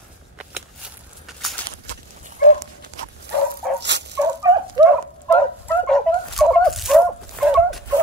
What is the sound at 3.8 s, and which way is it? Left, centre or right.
Dog, right.